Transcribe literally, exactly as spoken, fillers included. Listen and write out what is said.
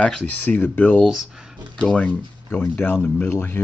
Actually see the bills going, going down the middle here.